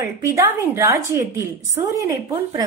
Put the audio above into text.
பிதாவின் ராஜ்யத்தில் சூரியனைப் போல்.